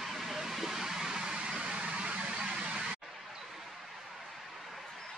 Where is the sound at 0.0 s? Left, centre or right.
Centre; by 2.8 s right.